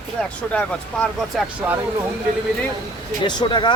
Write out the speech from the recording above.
100 টাকা গজ, পার গজ 100। আর এগুলো হোম ডেলিভারি 150 টাকা।